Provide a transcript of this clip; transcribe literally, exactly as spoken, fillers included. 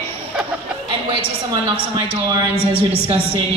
And wait till someone knocks on my door and says you're disgusting.